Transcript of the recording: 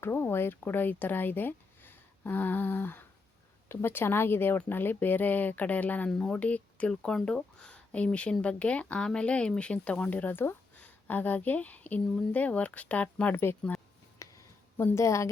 Wire ಕೂಡ ಈ ಥರ ಇದೆ. ತುಂಬ ಚೆನ್ನಾಗಿದೆ ಒಟ್ಟಿನಲ್ಲಿ. ಬೇರೆ ಕಡೆ ಎಲ್ಲ ನಾನು ನೋಡಿ ತಿಳ್ಕೊಂಡು ಈ ಮಿಷಿನ್ ಬಗ್ಗೆ ಆಮೇಲೆ ಈ ಮಿಷಿನ್ ತೊಗೊಂಡಿರೋದು. ಹಾಗಾಗಿ ಇನ್ನು ಮುಂದೆ ವರ್ಕ್ ಸ್ಟಾರ್ಟ್ ಮಾಡಬೇಕು ನಾನು ಮುಂದೆ. ಹಾಗೆ.